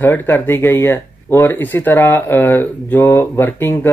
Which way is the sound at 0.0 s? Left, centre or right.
Left.